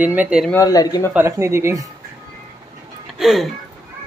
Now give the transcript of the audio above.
दिन में तेरे में और लड़की में फर्क नहीं दिखेंगे।